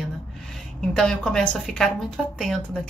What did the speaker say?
Então eu começo a ficar muito atento.